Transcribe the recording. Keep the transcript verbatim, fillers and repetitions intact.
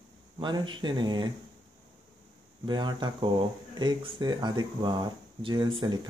मनुष्य ने बेआटा को एक से अधिक बार जेल से।